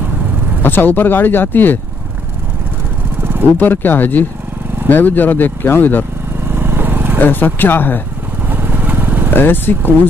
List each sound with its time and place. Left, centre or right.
0.6 s speech: left
3.5 s speech: left
6.4 s vehicle: right
7.2 s speech: left
8.5 s vehicle: right
9.3 s speech: left